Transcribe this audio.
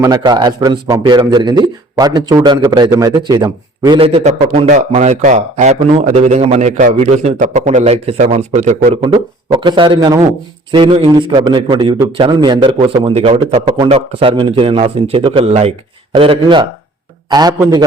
మన యొక్క ఆస్పిరెంట్స్ పంపించడం జరిగింది. వాటిని చూడడానికి ప్రయత్నం అయితే చేద్దాం. వీలైతే తప్పకుండా మన యొక్క యాప్ను, అదేవిధంగా మన యొక్క వీడియోస్ని తప్పకుండా లైక్ చేస్తారు మనస్ఫూర్తిగా కోరుకుంటూ, ఒక్కసారి మనము శ్రీను ఇంగ్లీష్ క్లబ్ అనేటువంటి యూట్యూబ్ ఛానల్ మీ అందరి కోసం ఉంది కాబట్టి తప్పకుండా ఒక్కసారి మీ నుంచి నేను ఆశించేది ఒక లైక్. అదే రకంగా యాప్ ఉంది.